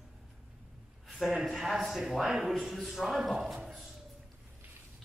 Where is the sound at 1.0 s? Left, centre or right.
Centre.